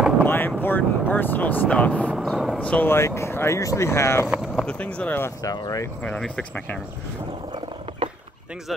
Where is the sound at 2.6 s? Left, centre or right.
Left.